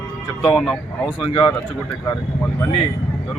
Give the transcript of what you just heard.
చెప్తా ఉన్నాం, అనవసరంగా రెచ్చగొట్టే కార్యక్రమాలు ఇవన్నీ.